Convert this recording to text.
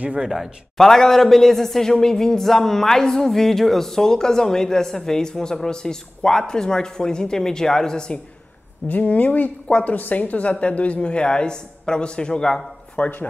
De verdade. Fala galera, beleza? Sejam bem-vindos a mais um vídeo. Eu sou o Lucas Almeida, dessa vez vou mostrar pra vocês quatro smartphones intermediários, assim, de 1.400 até R$ 2.000 para você jogar Fortnite.